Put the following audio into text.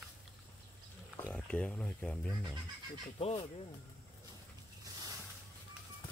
Aquí ya los se quedan viendo. Todo bien.